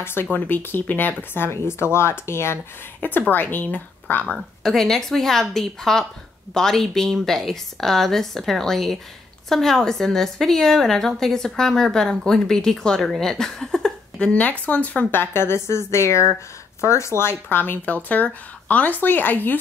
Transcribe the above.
Actually going to be keeping it because I haven't used a lot, and it's a brightening primer. Okay, next we have the Pop Body Beam Base. This apparently somehow is in this video, and I don't think it's a primer, but I'm going to be decluttering it. The next one's from Becca. This is their First Light Priming Filter. Honestly, I used